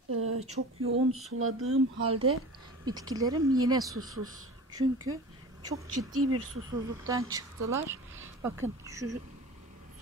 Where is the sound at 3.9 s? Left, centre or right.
Right.